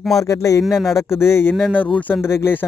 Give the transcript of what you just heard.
மார்க்கெட்டில் என்ன நடக்குது, என்னென்ன rules and regulation.